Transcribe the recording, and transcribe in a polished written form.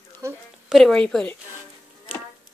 Put it where you put it.